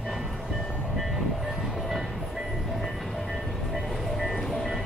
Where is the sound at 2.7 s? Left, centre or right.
Centre.